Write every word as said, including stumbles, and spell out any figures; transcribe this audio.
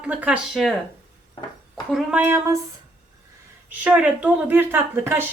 Tatlı kaşığı kuru mayamız. Şöyle dolu bir tatlı kaşığı.